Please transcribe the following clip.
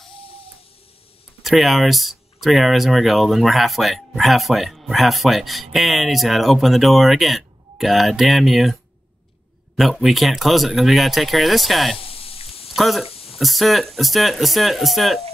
3 hours. 3 hours and we're golden. We're halfway. We're halfway. We're halfway. And he's got to open the door again. God damn you. Nope, we can't close it because we got to take care of this guy. Close it. Let's do it. Let's do it. Let's do it. Let's do it.